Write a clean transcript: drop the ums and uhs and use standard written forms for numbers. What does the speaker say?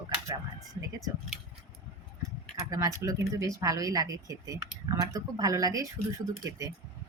কাঁকড়া মাছ দেখেছো? কাঁকড়া মাছগুলো কিন্তু বেশ ভালোই লাগে খেতে। আমার তো খুব ভালো লাগে শুধু শুধু খেতে।